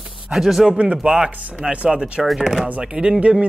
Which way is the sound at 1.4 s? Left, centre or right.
Right.